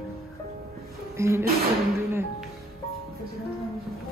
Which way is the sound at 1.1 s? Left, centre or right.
Centre.